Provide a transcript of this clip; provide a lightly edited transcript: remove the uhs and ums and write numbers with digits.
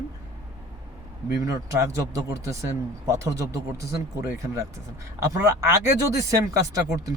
বিভিন্ন ট্রাক জব্দ করতেছেন, পাথর জব্দ করতেছেন, করে এখানে রাখতেছেন। আপনারা আগে যদি সেম কাজটা করতেন।